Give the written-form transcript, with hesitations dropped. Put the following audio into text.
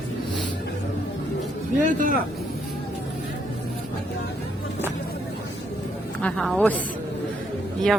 Света! Ага, ось я.